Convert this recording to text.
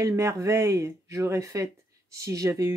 Quelle merveille j'aurais faite si j'avais eu.